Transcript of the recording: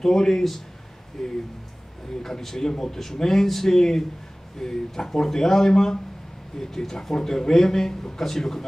Motores, Carnicería Moctezumense, Transporte Adema, Transporte RM, casi los que me